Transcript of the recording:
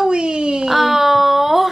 Zoe. Oh.